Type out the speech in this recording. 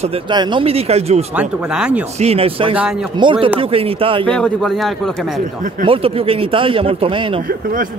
Cioè, non mi dica il giusto. Quanto guadagno? Sì, nel senso, guadagno molto più che in Italia. Spero di guadagnare quello che merito. Molto più che in Italia, molto meno.